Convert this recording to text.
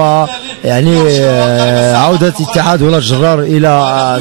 ويعني عودة اتحاد ولاد جرار إلى.